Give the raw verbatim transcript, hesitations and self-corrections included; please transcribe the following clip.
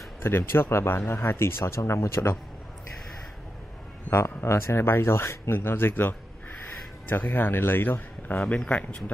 Thời điểm trước là bán là hai tỷ sáu trăm năm mươi triệu đồng. Đó, à, xe này bay rồi, ngừng giao dịch rồi, chờ khách hàng đến lấy thôi. À, bên cạnh chúng ta.